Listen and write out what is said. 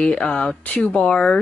2 bars.